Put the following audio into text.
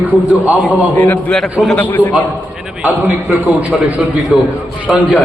বিক্ষুব্ধ আবহাওয়া হোক, সমস্ত আধুনিক প্রকৌশলে সজ্জিত সঞ্জয়।